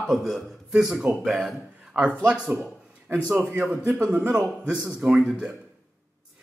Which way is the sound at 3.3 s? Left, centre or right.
Right.